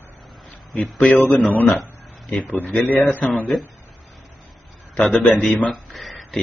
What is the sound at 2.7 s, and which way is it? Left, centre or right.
Speech, left.